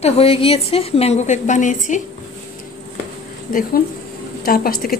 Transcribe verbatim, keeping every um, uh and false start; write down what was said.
এটা হয়ে গিয়েছে, ম্যাঙ্গো কেক বানিয়েছি। দেখুন চারপাশ থেকে।